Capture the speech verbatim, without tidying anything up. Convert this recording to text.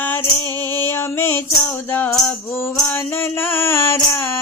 રે, અમે ચૌદ ભુવનના.